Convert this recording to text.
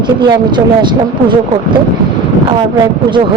দিয়ে আমি চলে আসলাম পুজো করতে। আমার প্রায় পুজো।